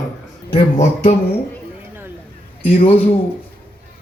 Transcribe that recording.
అంటే మొత్తము ఈరోజు.